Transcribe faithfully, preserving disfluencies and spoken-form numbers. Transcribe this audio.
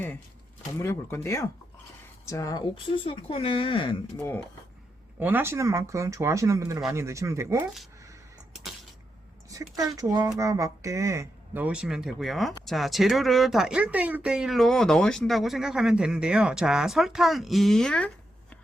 버무려 볼 건데요. 자, 옥수수 콘은 뭐 원하시는 만큼 좋아하시는 분들은 많이 넣으시면 되고 색깔 조화가 맞게 넣으시면 되고요. 자, 재료를 다 일 대 일 대 일로 넣으신다고 생각하면 되는데요. 자, 설탕 일,